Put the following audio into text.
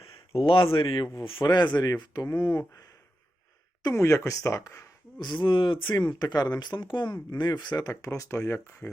лазерів, фрезерів, тому якось так. З цим токарним станком не все так просто, як